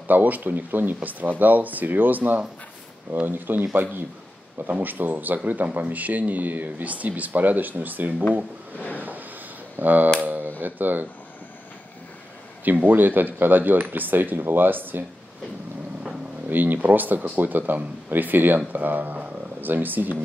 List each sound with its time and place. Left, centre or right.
0.1 s speech: right
8.7 s a sound: left
9.8 s speech: right
12.8 s speech: right
16.4 s speech: right